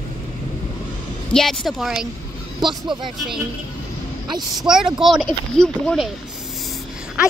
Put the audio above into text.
Yeah, it's departing. Bus reversing. I swear to God, if you board it, I